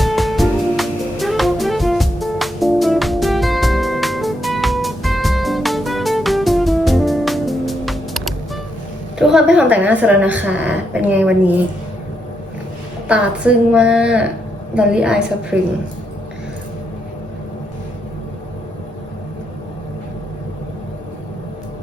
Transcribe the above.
ทุกคนไปทำแต่งหน้าเสร็จแล้วนะคะ เป็นไงวันนี้ ตาจึ้งมาก dolly eye สะพรึง